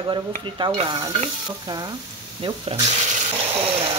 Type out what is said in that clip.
Agora eu vou fritar o alho, colocar meu frango colorado.